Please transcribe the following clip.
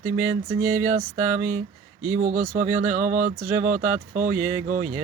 Ty między niewiastami i błogosławiony owoc żywota Twojego,